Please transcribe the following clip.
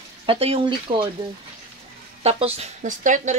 Ito yung likod. Tapos, na-start na rin.